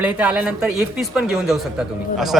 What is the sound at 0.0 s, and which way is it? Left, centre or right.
A man's voice, centre.